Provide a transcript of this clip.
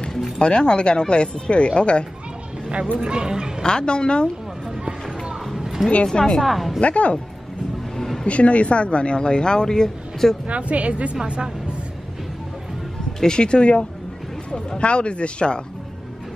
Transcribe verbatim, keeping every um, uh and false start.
Oh, they don't hardly got no classes, period. Okay. All right, what we getting? I don't know. Come on, come on. You answer my me. Size. Let go. You should know your size by now. Like, how old are you? Two? No, I'm saying, is this my size? Is she two, y'all? How old is this child?